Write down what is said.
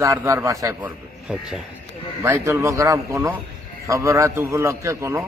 যার যার বাসায় পড়বে। আচ্ছা, বাইতুল মোকাররম কোনো শবে বরাত উপলক্ষে কোনো।